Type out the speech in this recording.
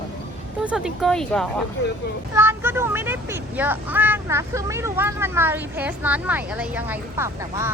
ตู้สติกเกอร์อีกแล้วอะ ร้านก็ดูไม่ได้ปิดเยอะมากนะ คือไม่รู้ว่ามันมา replace ร้านใหม่อะไรยังไงหรือเปล่าแต่ว่า